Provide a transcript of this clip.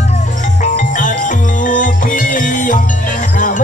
Aduh biyung.